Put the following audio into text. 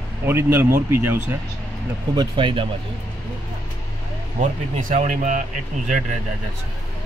Original મોરપીચ આવશે એટલે ખૂબ જ ફાયદામાં છે. મોરપીચની સાવણીમાં A to Z range હાજર છે.